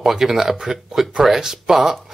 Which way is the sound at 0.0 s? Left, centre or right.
Centre.